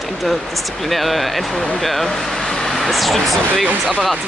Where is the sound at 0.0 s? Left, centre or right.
Centre.